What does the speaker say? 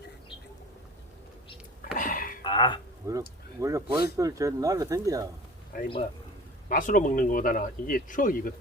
아, 원래 벌들 저 날라 생겨야. 아니 뭐 맛으로 먹는 것보다는 이게 추억이거든.